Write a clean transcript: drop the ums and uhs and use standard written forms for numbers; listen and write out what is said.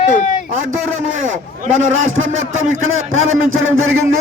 ఆధ్వర్యంలో మన రాష్ట్రం మొత్తం ఇక్కడే ప్రారంభించడం జరిగింది.